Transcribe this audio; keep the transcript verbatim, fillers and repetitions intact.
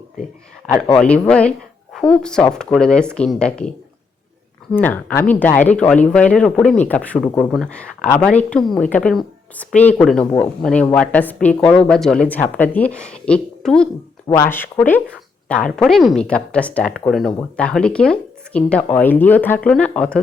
আর olive oil খুব soft করে দেয় স্কিনটাকে। না, আমি ডাইরেক্ট অলিভ অয়েলের ওপরে মেকআপ শুরু করব না, আবার একটু মেকআপের স্প্রে করে নেবো, মানে ওয়াটার স্প্রে করো বা জলের ঝাপটা দিয়ে একটু ওয়াশ করে তারপরে আমি মেকআপটা স্টার্ট করে নেবো। তাহলে কী হয়, স্কিনটা অয়েলিও থাকলো না, অথচ।